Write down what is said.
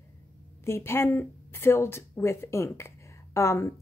The pen filled with ink.